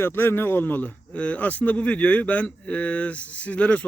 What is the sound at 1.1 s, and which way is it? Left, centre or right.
Speech, left.